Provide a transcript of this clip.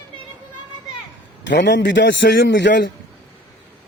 Beni bulamadın. Tamam, bir daha sayayım mı, gel.